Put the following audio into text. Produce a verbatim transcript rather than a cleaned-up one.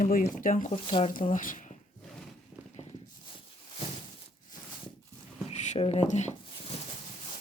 Bu yükten kurtardılar. Şöyle de.